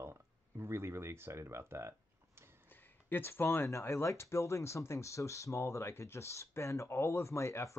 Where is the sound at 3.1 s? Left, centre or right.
Left.